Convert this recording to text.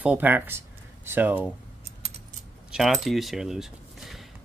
Full packs. So, shout out to you, Sierra.